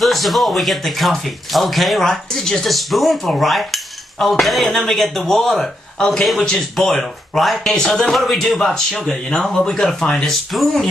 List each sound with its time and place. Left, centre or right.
0.0 s cutlery: centre
5.9 s a man's voice: centre